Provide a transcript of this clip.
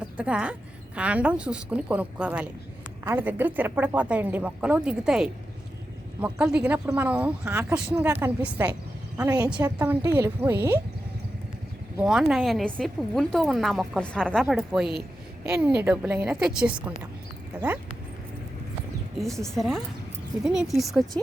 జాగ్రత్తగా కాండం చూసుకుని కొనుక్కోవాలి. వాళ్ళ దగ్గర తిరపడిపోతాయండి, మొక్కలు దిగుతాయి. మొక్కలు దిగినప్పుడు మనం ఆకర్షణగా కనిపిస్తాయి. మనం ఏం చేస్తామంటే వెళ్ళిపోయి బాగున్నాయి అనేసి పువ్వులతో ఉన్న మొక్కలు సరదా పడిపోయి ఎన్ని డబ్బులైనా తెచ్చేసుకుంటాం కదా. ఇది చూసారా, ఇది నేను తీసుకొచ్చి.